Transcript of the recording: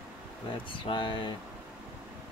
Let's try.